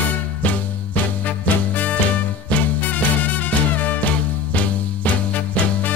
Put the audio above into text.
(no speech)